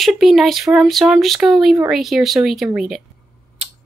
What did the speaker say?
Should be nice for him, so I'm just going to leave it right here so he can read it.